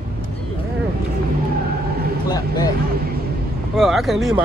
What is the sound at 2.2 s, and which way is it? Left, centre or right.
Speech, centre.